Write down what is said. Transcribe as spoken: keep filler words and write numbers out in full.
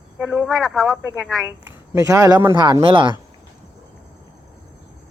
จะรู้ไหมล่ะคะว่าเป็นยังไง ไม่ใช่แล้วมันผ่านไหมล่ะ